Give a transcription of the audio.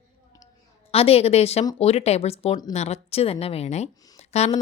അത് ഏകദേശം 1 table spoon നിറച്ച് തന്നെ വേണേ. കാരണം